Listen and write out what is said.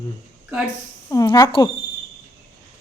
Cuts. ಹ್ಞೂ, ಹಾಕು.